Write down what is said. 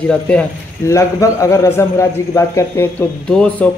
रहते हैं। लगभग अगर रज़ा मुराद जी की बात करते हैं तो 200।